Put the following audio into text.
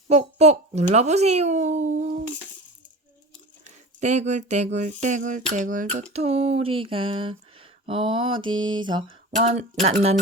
뽁뽁 눌러보세요. 떼굴떼굴 떼굴떼굴 도토리가 어디서 왔나.